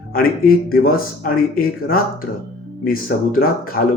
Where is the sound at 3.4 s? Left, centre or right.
Left.